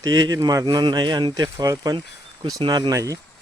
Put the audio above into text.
ते मरणार नाही आणि ते फळ पण कुसणार नाही.